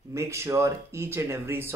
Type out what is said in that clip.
Make sure each and every